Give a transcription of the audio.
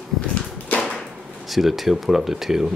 See the tail, pull up the tail.